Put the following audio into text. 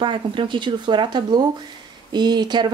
Ah, eu comprei um kit do Floratta Blue e quero